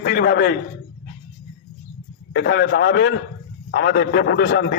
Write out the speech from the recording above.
ভাবে এখানে দাঁড়াবেন, আমাদের ডেপুটেশন।